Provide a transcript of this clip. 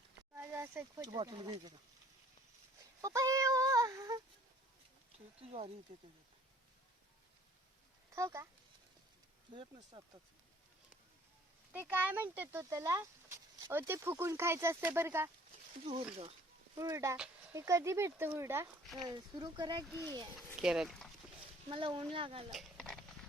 माझा असं एक फोटो. बॉटल घ्यायचं का? पप्पा, हे हो. किती ज्वारी येते त्याच्यात. खाऊ का? येत नसतं आत्ताच. ते काय म्हणतात तो त्याला? ओ, ते फुकून खायचं असते बरं का. तुझं हुरडा. हुरडा. हे कधी भेटतं हुरडा? सुरू करा की. केरळ. मला ऊन लागायला.